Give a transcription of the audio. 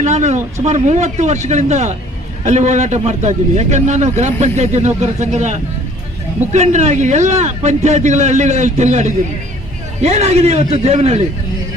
ನಾನು ಸುಮಾರು 30 ವರ್ಷಗಳಿಂದ ಅಲ್ಲಿ ಹೋರಾಟ ಮಾಡ್ತಾ ಇದ್ದೀವಿ. ಯಾಕೆಂದ್ರೆ ನಾನು ಗ್ರಾಮ ಪಂಚಾಯತಿ ನೌಕರರ ಸಂಘದ ಮುಖಂಡನಾಗಿ ಎಲ್ಲ ಪಂಚಾಯತಿಗಳ ಹಳ್ಳಿಗಳಲ್ಲಿ ತಿರುಗಾಡಿದ್ದೀನಿ. ಏನಾಗಿದೆ ಇವತ್ತು ದೇವನಹಳ್ಳಿ?